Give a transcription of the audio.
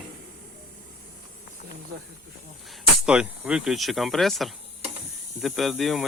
Захист пішло. Стой, виключи компресор. Тепер дивимося.